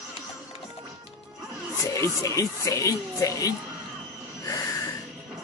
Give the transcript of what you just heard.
せいせいせいせい。